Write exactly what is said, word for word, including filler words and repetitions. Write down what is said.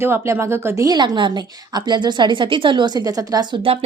आपल्या मागं कधीही लागणार नाही. आपल्याला जर साडेसाती चालू असेल त्याचा त्राससुद्धा.